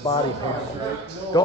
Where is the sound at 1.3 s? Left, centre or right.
Centre.